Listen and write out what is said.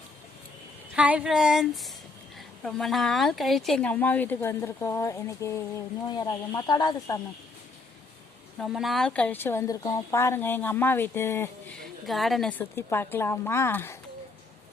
Hi friends, ரொம்ப நாள் கழித்து எங்கள் அம்மா வீட்டுக்கு வந்திருக்கோம். இன்றைக்கி நியூ இயர் அதிகமாக தொடாது சாமி. ரொம்ப நாள் கழித்து வந்திருக்கோம். பாருங்கள், எங்கள் அம்மா வீட்டு கார்டனை சுற்றி பார்க்கலாமா?